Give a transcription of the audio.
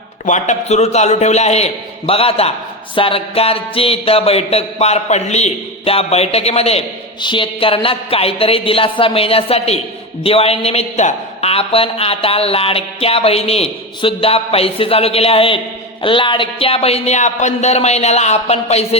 वाटप सुरू चालू ठेवले आहे. बघा, आता सरकारची इथं बैठक पार पडली. त्या बैठकीमध्ये शेतकऱ्यांना काहीतरी दिलासा मिळण्यासाठी दिवाळीनिमित्त आपण आता लाडक्या बहिणी सुद्धा पैसे चालू केले आहेत. लाडक्या बहिणी आपण दर महिन्याला आपण पैसे.